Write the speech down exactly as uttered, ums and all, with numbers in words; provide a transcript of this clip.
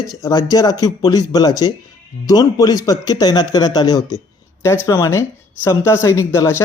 राज्य राखीव पोलीस बलाचे दोन पोलीस पथके तैनात करण्यात आले होते. त्याचप्रमाणे समता सैनिक दलाच्या.